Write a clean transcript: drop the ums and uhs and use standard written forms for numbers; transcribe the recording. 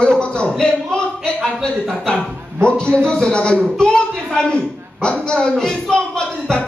Yo kati awa. Le monde est en train de t'attendre. Mokili ezozelaka yo. Tous tes amis, Baninga na yo nyonso ils sont en train de t'attendre.